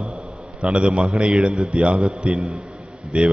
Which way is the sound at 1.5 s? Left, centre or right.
Right.